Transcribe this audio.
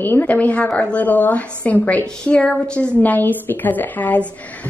Then we have our little sink right here, which is nice because it has